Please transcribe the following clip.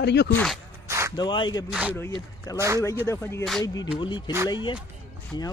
अरे ये खूब दवाई के वीडियो रही है चला भैया। देखो जी रही वीडियो होली खेल रही है यहाँ।